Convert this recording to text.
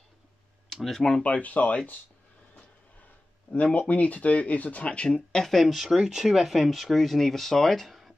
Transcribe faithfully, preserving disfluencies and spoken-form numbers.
And there's one on both sides. And then what we need to do is attach an F M screw, two F M screws in either side.